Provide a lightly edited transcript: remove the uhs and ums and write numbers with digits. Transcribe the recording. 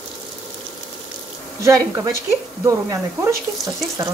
Жарим кабачки до румяной корочки со всех сторон.